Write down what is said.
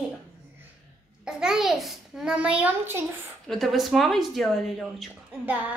Знаешь, на моем телефоне. Это вы с мамой сделали, Левочка? Да.